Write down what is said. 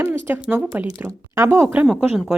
Ємностях нову палітру або окремо кожен колір.